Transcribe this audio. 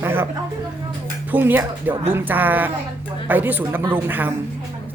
นะครับ พรุ่งนี้เดี๋ยวบูมจะ ไปที่ศูนย์ดำรงธรรม